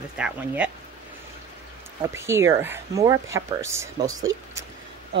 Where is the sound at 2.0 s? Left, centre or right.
Centre.